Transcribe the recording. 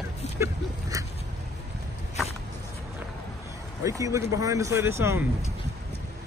Why you keep looking behind us like this?